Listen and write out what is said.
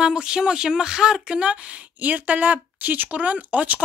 Bu Hemohimni har kuni ertalab, kechqurun och.